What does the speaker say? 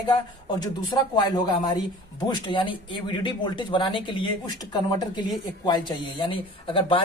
और जो दूसरा कॉइल होगा हमारी बूस्ट यानी AVDD voltage बनाने के लिए बूस्ट कन्वर्टर के लिए एक कॉइल चाहिए। यानी अगर